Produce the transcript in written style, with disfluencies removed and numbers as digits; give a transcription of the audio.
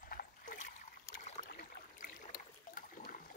(no speech)